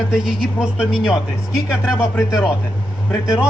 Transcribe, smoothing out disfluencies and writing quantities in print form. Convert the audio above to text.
Її просто міняти. Скільки треба притирати? Притирати.